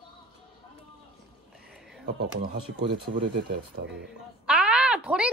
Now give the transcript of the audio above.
パパ、この端っこで潰れてたやつ食べようか。あー、取れ。